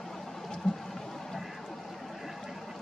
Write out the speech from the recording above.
(no speech)